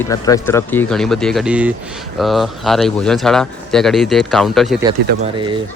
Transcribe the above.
Trust તરફથી ઘણી બધી ગાડી આ રહી ભોજનશાળા. ત્યાં ગાડી જે કાઉન્ટર છે ત્યાંથી તમારે.